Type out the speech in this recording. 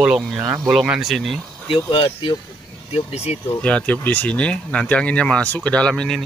Bolongnya, bolongan sini. Tiup di situ. Ya, tiup di sini, nanti anginnya masuk ke dalam ini nih.